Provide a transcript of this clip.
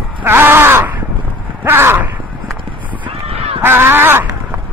Ah! Ah! Ah!